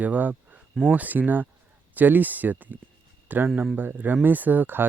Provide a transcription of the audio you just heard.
જવાબ, મોહસિના ચલિષ્યતિ. 3 નંબર, રમેશઃ.